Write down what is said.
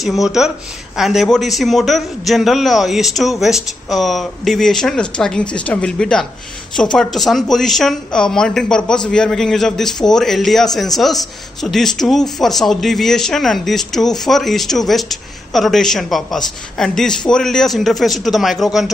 Motor, and the about DC motor general east to west deviation tracking system will be done. So for sun position monitoring purpose, we are making use of these four LDR sensors. So these two for south deviation and these two for east to west rotation purpose, and these four LDRs interface to the microcontroller.